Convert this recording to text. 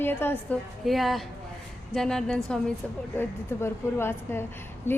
येत असतो. हे जनार्दन स्वामीचं फोटो, तिथं भरपूर वाचणं.